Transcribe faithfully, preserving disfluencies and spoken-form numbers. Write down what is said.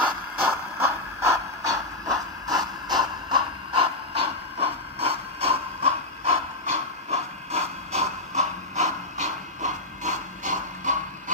(no speech)